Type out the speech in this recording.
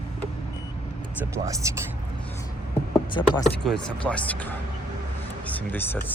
Це пластик. Це пластикове, це пластикове. 80.